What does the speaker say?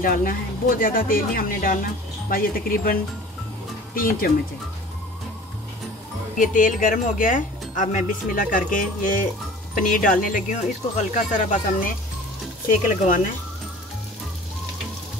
डालना है, बहुत ज़्यादा तेल नहीं हमने डालना, बस ये तकरीबन 3 चम्मच है। ये तेल गर्म हो गया है। अब मैं बिस्मिल्लाह करके ये पनीर डालने लगी हूँ। इसको हल्का सा बस हमने सेक लगवाना है।